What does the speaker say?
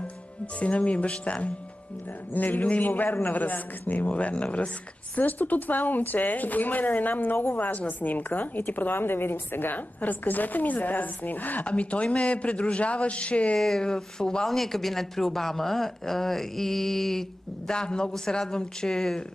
Сина ми и баща ми. Да. Неимоверна връзка. Неимоверна връзка. Същото това момче го има и на една много важна снимка и ти предлагам да я видим сега. Разкажете ми за тази снимка. Ами той ме придружаваше в овалния кабинет при Обама и да, много се радвам, че